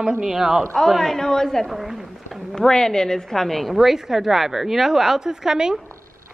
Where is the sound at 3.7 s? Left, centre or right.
Centre.